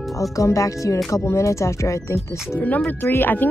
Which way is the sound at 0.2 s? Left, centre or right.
Left.